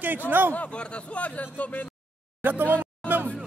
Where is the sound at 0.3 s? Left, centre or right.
Right.